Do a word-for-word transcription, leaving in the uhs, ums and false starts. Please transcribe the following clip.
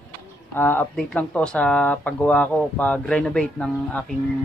Uh, update lang to sa paggawa ko, pag-renovate ng aking